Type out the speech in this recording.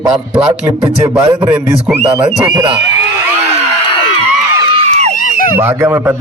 ప్లాట్లు ఇప్పించే బాధ్యత నేను తీసుకుంటానని చెప్పిన. భాగ్యమ్మ పెద్ద.